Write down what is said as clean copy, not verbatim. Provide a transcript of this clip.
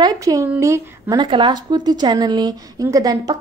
చేయండి మన కళాస్ఫూర్తి ఛానల్ని. ఇంకా దాని పక్క.